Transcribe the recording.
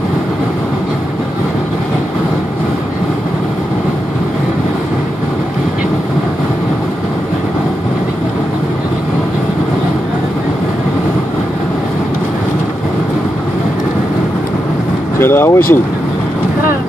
Kere awesin.